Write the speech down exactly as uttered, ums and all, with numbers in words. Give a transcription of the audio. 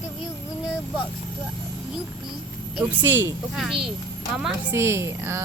Interview guna box tu U P. Upsi. Upsi. Mama? Upsi.